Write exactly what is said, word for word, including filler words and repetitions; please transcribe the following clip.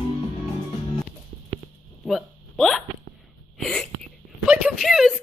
What? What? My computer's